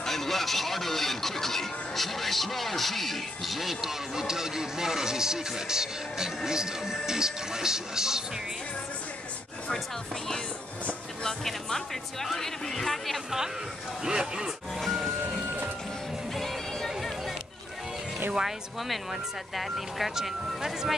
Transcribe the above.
And laugh heartily and quickly. For a small fee, Zoltar will tell you more of his secrets, and wisdom is priceless. Serious? Foretell for you good luck in a month or two. I have to wait a goddamn month. A wise woman once said that, named Gretchen. What is my